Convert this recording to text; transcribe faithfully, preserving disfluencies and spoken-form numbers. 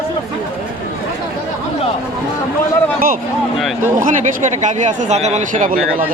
তো ওখানে বেশ কয়েকটা গাভী আছে যাতে মানে সেরা বললে বলা যায়।